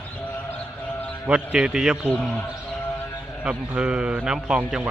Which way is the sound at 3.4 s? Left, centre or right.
Centre.